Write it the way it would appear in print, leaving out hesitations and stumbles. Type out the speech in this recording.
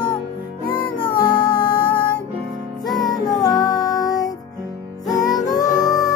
In the light, in the light, in the light.